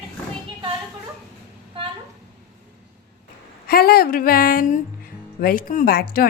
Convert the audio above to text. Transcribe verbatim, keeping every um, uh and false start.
ಹಿಂಗೆ ಕಾಲು ಕೊಡು, ಕಾಲು. Hello everyone, welcome back to.